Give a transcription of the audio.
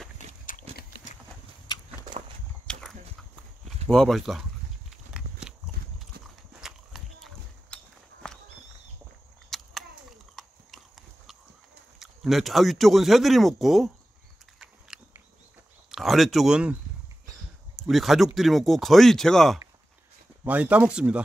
와, 맛있다. 네, 저 위쪽은 새들이 먹고 아래쪽은 우리 가족들이 먹고 거의 제가 많이 따먹습니다.